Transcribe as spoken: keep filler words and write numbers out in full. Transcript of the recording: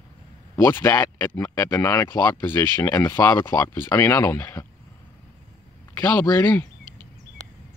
What's that at, at the nine o'clock position and the five o'clock position? I mean, I don't know. Calibrating.